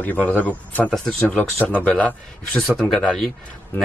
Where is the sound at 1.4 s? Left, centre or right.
Left.